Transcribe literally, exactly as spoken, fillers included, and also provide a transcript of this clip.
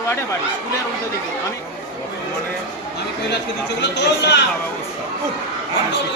ওয়ার্ডে বাড়ি, স্কুলের উল্টো দিকে আমি। বর্তমানে আমি কৈলাসকে দিচ্ছি, ওগুলো তোল না। শিক্ষা ব্যবস্থা।